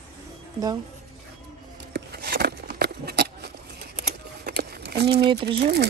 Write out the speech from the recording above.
Да. Они имеют режимы.